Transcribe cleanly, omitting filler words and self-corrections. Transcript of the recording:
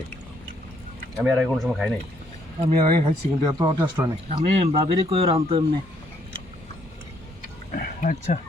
আমি আর আগে কোনো সময় খাই নাই। আমি এর আগে খাইছি, কিন্তু এত টেস্ট হয় নাই। আমি বাবির কই রামতো এমনি। আচ্ছা।